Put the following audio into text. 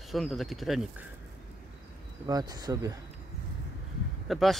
Są to taki trening. Zobaczcie sobie. Te pasy.